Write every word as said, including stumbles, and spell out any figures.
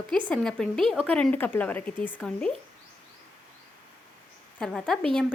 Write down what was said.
శనగపిండి ఒక రెండు కప్పుల వరకు తీసుకోండి. తర్వాత బియ్యం.